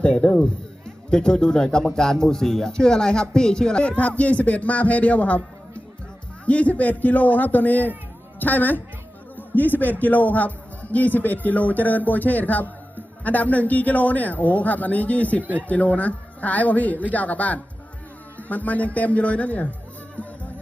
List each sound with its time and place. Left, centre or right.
0.0 s a man's voice: centre